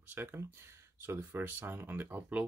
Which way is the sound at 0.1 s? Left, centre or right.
Right.